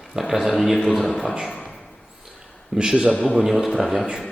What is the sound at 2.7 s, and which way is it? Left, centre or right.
A man's voice, centre.